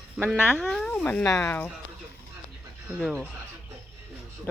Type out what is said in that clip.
มันหนาว มันหนาว ดู